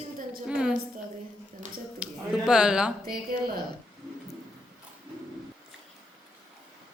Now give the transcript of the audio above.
Super ಅಲ್ಲ? ते केलं.